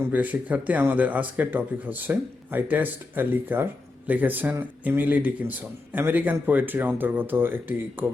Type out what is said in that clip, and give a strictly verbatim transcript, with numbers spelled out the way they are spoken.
প্রিয় শিক্ষার্থী, আমাদের আজকের টপিক হচ্ছে I test a liquor, লিখেছেন এমিলি ডিকিনসন, আমেরিকান পোয়েট্রির অন্তর্গত একটি।